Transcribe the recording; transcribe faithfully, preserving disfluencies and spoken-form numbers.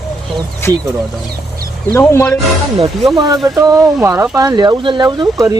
તો ઠીક કરો તમે. એટલે હું મળ્યું આ નટિયો મારા બેટો મારા પાસે લેવું છે લેવું છે, શું કરી?